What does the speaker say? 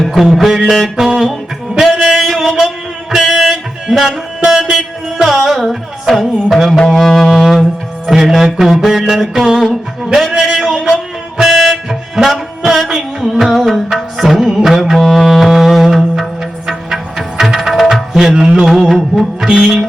ಬೆಳಕು ಬೆಳಕು ಬೆರೆಯುವಂತೆ ನನ್ನ ನಿನ್ನ ಸಂಗಮ, ಬೆಳಕು ಬೆಳಕು ಬೆರೆಯುವಂತೆ ನನ್ನ ನಿನ್ನ ಸಂಗಮ. ಎಲ್ಲೋ ಹುಟ್ಟಿ.